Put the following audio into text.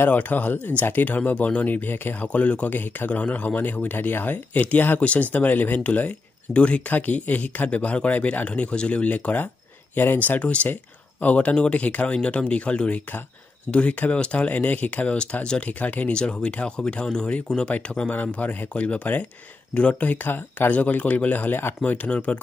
ইয়াৰ অৰ্থ হ'ল জাতি, ধৰ্ম, বৰ্ণ নিৰ্বিশেষে সকলো লোককে শিক্ষা গ্ৰহণৰ সমানে সুবিধা দিয়া হয়। এতিয়া অহা কুৱেশ্যনছ নম্বৰ 11টোলৈ। দূৰ শিক্ষা কি? এই শিক্ষাত ব্যৱহাৰ কৰা এবিধ আধুনিক সঁজুলি উল্লেখ কৰা। ইয়াৰ এনচাৰটো হৈছে অগতানুগতিক শিক্ষাৰ অন্যতম দিশ হ'ল দূৰ শিক্ষা। দূৰ শিক্ষা ব্যৱস্থা হ'ল এনে এক শিক্ষা ব্যৱস্থা য'ত শিক্ষাৰ্থীয়ে নিজৰ সুবিধা অসুবিধা অনুসৰি কোনো পাঠ্যক্ৰম আৰম্ভ আৰু শেষ কৰিব পাৰে। দূৰত্ব শিক্ষা কাৰ্যকৰী কৰিবলৈ হ'লে আত্ম অধ্যয়নৰ ওপৰত।